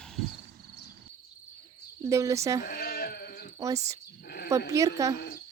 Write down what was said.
Дивлюся, ось папірка.